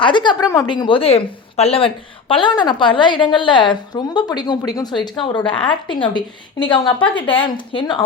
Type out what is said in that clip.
அதுக்கப்புறம் அப்படிங்கும்போது பல்லவனை நான் பல இடங்களில் ரொம்ப பிடிக்கும் பிடிக்கும்னு சொல்லிட்டு இருக்கேன். அவரோட ஆக்டிங் அப்படி. இன்றைக்கி அவங்க அப்பா கிட்ட என்ன